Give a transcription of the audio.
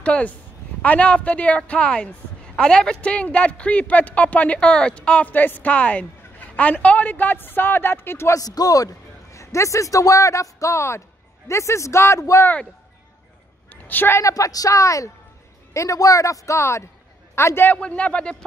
And after their kinds, and everything that creepeth upon the earth after its kind. And Holy God saw that it was good. This is the word of God. This is God's word. Train up a child in the word of God, and they will never depart.